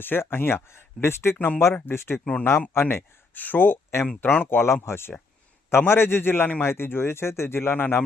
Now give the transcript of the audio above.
અહીંયા district number, ડિસ્ટ્રિક્ટનું નામ અને શો એમ ત્રણ કોલમ હશે. તમારે જે જિલ્લાની માહિતી જોઈએ છે તે જિલ્લાના નામ.